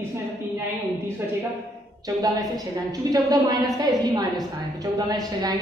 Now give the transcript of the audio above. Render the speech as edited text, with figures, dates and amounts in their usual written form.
30 में से 3 जाएंगे 29 बचेगा, 14 में से 6 जाएंगे, चूंकि 14 माइनस का है इसलिए माइनस का है, तो 14 में से 6 जाएंगे।